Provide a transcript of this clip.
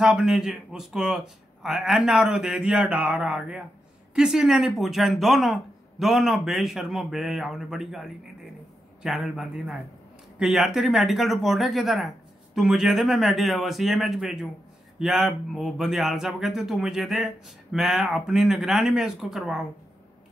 साहब ने उसको NRO दे दिया, डार आ गया। किसी ने नहीं पूछा। इन दोनों दोनों बेशर्मो बेहयाओं ने बड़ी गाली नहीं देनी, चैनल बंद ही ना है कि यार तेरी मेडिकल रिपोर्ट है किधर है, तू मुझे दे मैं CMH भेजूँ, या वो बंदियाल साहब कहते तू मुझे दे मैं अपनी निगरानी में इसको करवाऊँ।